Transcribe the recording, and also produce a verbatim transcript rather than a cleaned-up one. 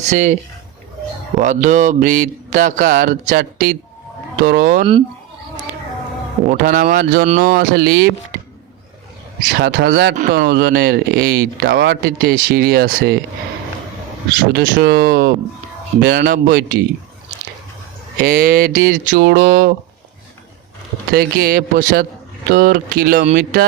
আছে অর্ধবৃত্তাকার চারটি তোরণ, ওঠানামার জন্য আছে লিফট। সাত হাজার টন ওজনের এই টাওয়ারটিতে সিঁড়ি আছে সতেরোশো বিরানব্বইটি। এটির চূড়ো থেকে পঁচাত্তর কিলোমিটার।